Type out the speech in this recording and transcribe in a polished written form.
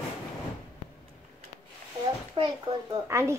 It looks pretty good, but Andy.